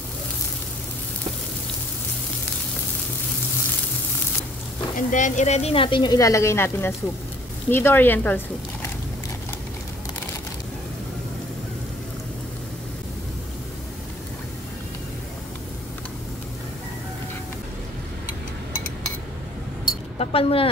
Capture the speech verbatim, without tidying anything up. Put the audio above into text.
And then, i-ready natin yung ilalagay natin na soup. Nido Oriental Soup. Takpan muna.